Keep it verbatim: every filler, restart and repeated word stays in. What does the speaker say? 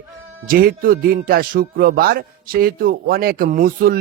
যেহেতু দিনটা শুক্রবার, সেহেতু অনেক মুসল্লি।